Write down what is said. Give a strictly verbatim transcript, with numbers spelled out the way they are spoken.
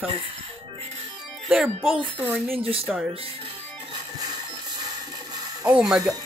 Health. They're both throwing ninja stars. Oh my god.